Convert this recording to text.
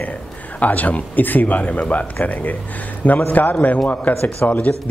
आज हम इसी बारे में बात करेंगे। नमस्कार, मैं हूं आपका सेक्सोलॉजिस्ट।